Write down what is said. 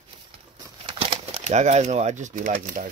Y'all guys know I just be liking dark.